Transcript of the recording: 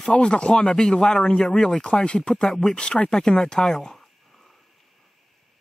If I was to climb a big ladder and get really close, he'd put that whip straight back in that tail.